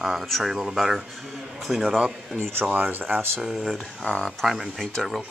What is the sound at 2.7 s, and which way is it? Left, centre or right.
Speech, right.